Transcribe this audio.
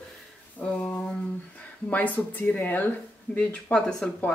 Mai subțirel, deci poate să-l poarte.